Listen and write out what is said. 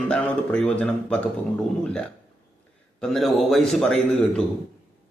എന്താണ് ഒരു പ്രയോജനം വഖഫ് കൊണ്ടൊന്നുമില്ല. ഇപ്പം ഇന്നലെ ഒവൈസി പറയുന്നത് കേട്ടു.